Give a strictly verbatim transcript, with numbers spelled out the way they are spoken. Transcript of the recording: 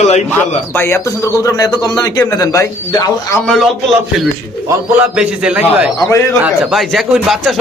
ইনশাআল্লাহ। ভাই, এত সুন্দর কবুতর আপনি এত কম দামে কেমনে দেন ভাই? আমরা হলো অল্প লাভ সেল বেশি। অল্প লাভ বেশি সেল নাকি ভাই? হ্যাঁ, আমার এই দরকার। আচ্ছা ভাই, জ্যাকোবিন বাচ্চা।